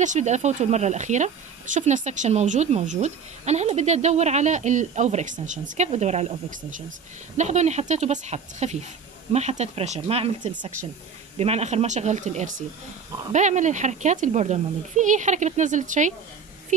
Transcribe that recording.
ليش بدي افوته المرة الأخيرة؟ شفنا ال suction موجود موجود. أنا هلا بدي أدور على ال over extensions. كيف بدور على ال over extensions؟ لاحظوا اني حطيته بس حط خفيف، ما حطيت pressure، ما عملت ال suction، بمعنى آخر ما شغلت ال air seal. بعمل الحركات ال border molding. في اي حركة بتنزل tray؟ في.